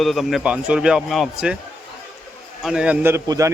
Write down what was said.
તો તમને 500 રૂપિયા આપવામાં આપશે અને અંદર પૂજાની.